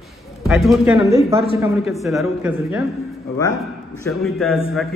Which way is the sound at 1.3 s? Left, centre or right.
Centre.